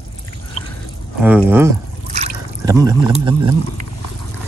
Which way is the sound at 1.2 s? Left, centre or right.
Centre.